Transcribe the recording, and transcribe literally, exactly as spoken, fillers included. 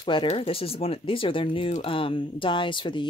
Sweater. This is one. These are their new um, dies for the